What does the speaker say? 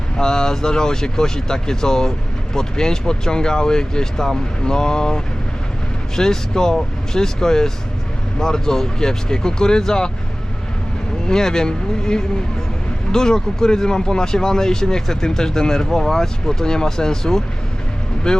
A zdarzało się kosić takie, co pod 5 podciągały gdzieś tam, no wszystko jest bardzo kiepskie. Kukurydza, nie wiem, dużo kukurydzy mam ponasiewane i się nie chcę tym też denerwować, bo to nie ma sensu.